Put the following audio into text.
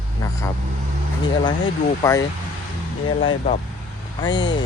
นะครับ มีอะไรให้ดูไป มีอะไรแบบ ให้